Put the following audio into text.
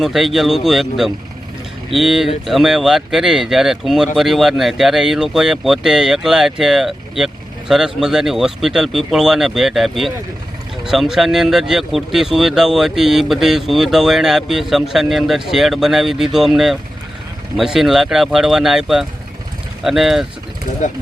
થઈ ગયેલું હતું એકદમ. એ અમે વાત કરી જ્યારે ઠુમર પરિવારને, ત્યારે એ લોકોએ પોતે એકલા હાથે એક સરસ મજાની હોસ્પિટલ પીપળવાને ભેટ આપી. શમશાનની અંદર જે ખૂટતી સુવિધાઓ હતી એ બધી સુવિધાઓ એણે આપી. શમશાનની અંદર શેડ બનાવી દીધો, અમને મશીન લાકડા ફાડવાના આપ્યા અને.